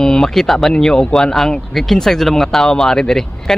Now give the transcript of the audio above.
Makita ba ninyo og kuan ang kinsa jud ang mga tao maari diri.